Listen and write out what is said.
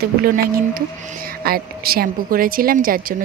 ভুলো না কিন্তু। আর শ্যাম্পু করেছিলাম, যার জন্য।